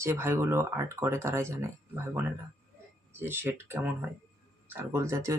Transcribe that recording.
যে ভাইগুলো আর্ট করে তারাই জানে, ভাই বোনেরা, যে শেড কেমন হয়। চারকোল জাতীয়।